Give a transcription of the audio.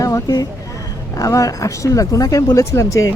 আমাকে আমার আশ্চর্য লাগতো। ওনাকে আমি বলেছিলাম যে